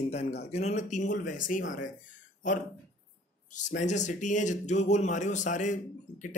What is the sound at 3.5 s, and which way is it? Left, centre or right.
Speech, left.